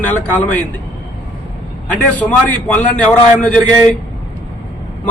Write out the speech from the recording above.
నెలల కాలమైంది. అంటే సుమారు ఈ పనులన్నీ ఎవరి హయాంలో జరిగాయి?